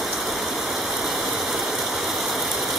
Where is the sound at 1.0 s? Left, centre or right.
Centre.